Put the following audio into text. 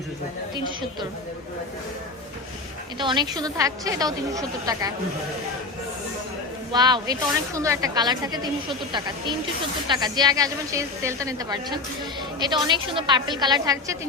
370। এটা অনেক সুন্দর থাকছে, এটাও 370 টাকা। ওয়াও, এটা অনেক সুন্দর একটা কালার থাকে, 370 টাকা, 370 টাকা। যে আগে আসবেন সেই সেলটা নিতে পারছেন। এটা অনেক সুন্দর পার্পল কালার থাকছে।